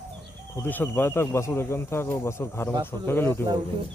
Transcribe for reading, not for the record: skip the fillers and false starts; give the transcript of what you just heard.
খুঁটির সাথে বায় থাক, বাছুর এখান থাক, ও বাছুর ঘাড় মুখ সব থেকে লুটি পড়বে।